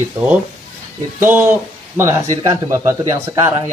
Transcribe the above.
Itu menghasilkan domba batur yang sekarang.